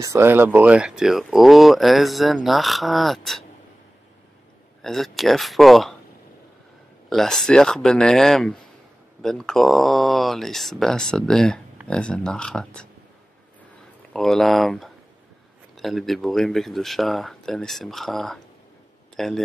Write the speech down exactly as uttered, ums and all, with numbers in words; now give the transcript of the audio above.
ישראל הבורא, תראו איזה נחת, איזה כיף פה להשיח ביניהם, בין כל עשבי השדה, איזה נחת. עולם, תן לי דיבורים בקדושה, תן לי שמחה, תן לי.